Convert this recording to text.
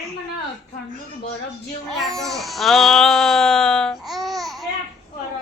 મને ઠંડુ બરફ જેવું લાગે. આ.